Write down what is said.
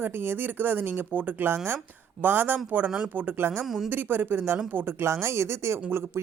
எது இருக்குதோ அது நீங்கள் போட்டுக்கலாங்க. பாதாம் போடனாலும் போட்டுக்கலாங்க. முந்திரி பருப்பு இருந்தாலும் போட்டுக்கலாங்க. எது உங்களுக்கு.